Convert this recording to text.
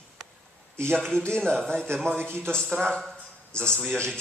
І як людина, знаєте, мав який-то страх за своє життя.